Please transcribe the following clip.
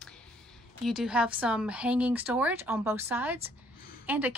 You do have some hanging storage on both sides and a